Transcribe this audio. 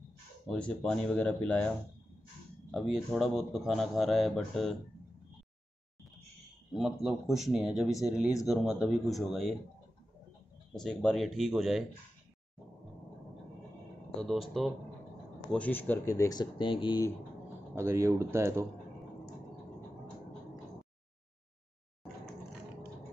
और इसे पानी वगैरह पिलाया। अब ये थोड़ा बहुत तो खाना खा रहा है, बट मतलब खुश नहीं है। जब इसे रिलीज़ करूँगा तभी खुश होगा ये। बस एक बार ये ठीक हो जाए। तो दोस्तों कोशिश करके देख सकते हैं कि अगर ये उड़ता है तो।